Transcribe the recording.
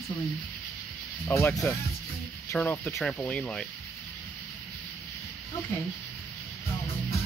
Alexa, turn off the trampoline light. Okay.